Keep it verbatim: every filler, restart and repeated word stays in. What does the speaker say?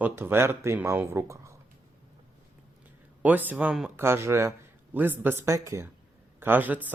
Отвертий мав в руках. Ось вам, каже, лист безпеки, каже.